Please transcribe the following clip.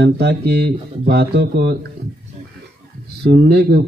जनता की बातों को सुनने के।